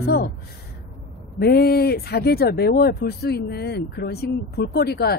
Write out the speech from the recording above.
매 사계절 매월 볼 수 있는 그런 볼거리가.